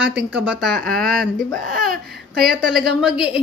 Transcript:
Ating kabataan, di ba? Kaya talagang mag